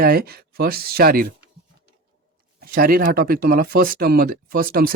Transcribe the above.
आहे फर्स्ट शारीर. शारीर हा टॉपिक तुम्हाला फर्स्ट टर्ममध्ये, फर्स्ट टर्म.